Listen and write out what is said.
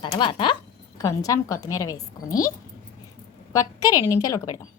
తర్వాత కొంచెం కొత్తిమీర వేసుకొని ఒక్క 2 నిమిషాలు ఉడకబెడదాం.